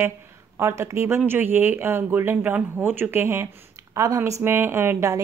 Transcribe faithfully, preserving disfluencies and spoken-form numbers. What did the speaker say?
और तकरीबन जो ये गोल्डन ब्राउन हो चुके हैं। अब हम इसमें डालें।